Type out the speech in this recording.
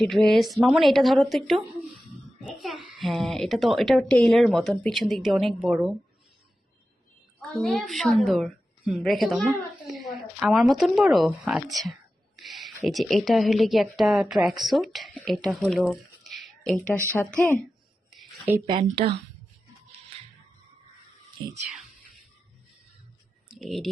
Dress. Mamun, এটা ধরো তো একটু। হ্যাঁ, এটা তো এটা টেইলার মতন, পিছন দিক দিয়ে অনেক বড়, খুব সুন্দর। রেখে দাও না। আমার মতন বড়। আচ্ছা, এই যে এটা হলে কি একটা ট্র্যাক স্যুট, এটা হলো এইটার সাথে এই প্যান্টটা, এই যে। এই।